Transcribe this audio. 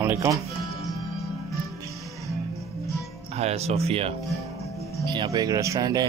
अस्सलामुअलैकुम। हाय सोफिया, यहाँ पे एक रेस्टोरेंट है।